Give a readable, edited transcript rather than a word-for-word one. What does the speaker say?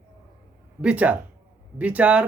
বিচার। বিচার।